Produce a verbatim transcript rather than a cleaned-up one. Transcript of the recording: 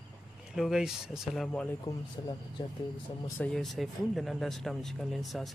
Hello guys, Assalamualaikum, salam sejahtera, bersama saya Saiful dan anda sedang menyaksikan Lensa.